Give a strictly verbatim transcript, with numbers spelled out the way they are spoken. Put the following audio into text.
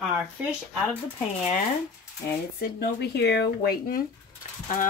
Our fish out of the pan, and it's sitting over here waiting. Um,